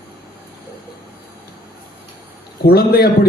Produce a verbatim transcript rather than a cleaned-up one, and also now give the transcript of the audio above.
குழந்தை அப்படி.